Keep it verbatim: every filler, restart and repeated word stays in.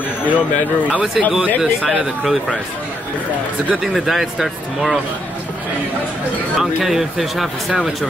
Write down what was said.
You know, Mandarin. I would say go with the side of the curly fries. It's a good thing the diet starts tomorrow. I can't even finish half a sandwich over.